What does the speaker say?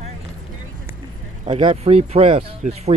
I got free press. It's free.